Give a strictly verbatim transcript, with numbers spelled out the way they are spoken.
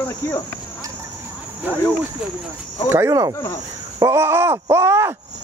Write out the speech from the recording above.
Aqui, ó. Caiu o morcego, né? Caiu não. Ó, ó, ó, ó!